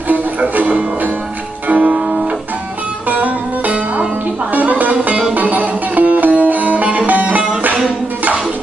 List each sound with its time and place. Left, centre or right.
0.6 s music: right
3.1 s music: right